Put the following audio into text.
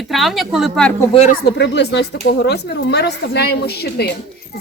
Травня, коли перко виросло приблизно ось такого розміру, ми розставляємо щити.